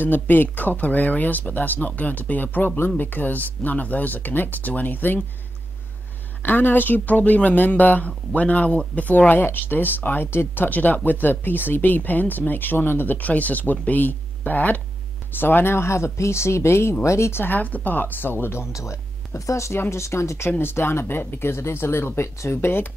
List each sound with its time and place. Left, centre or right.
0.0 s speech: left
6.4 s speech: left
17.4 s speech: left
18.7 s speech: left